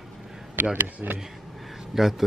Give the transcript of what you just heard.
Y'all can see. Got the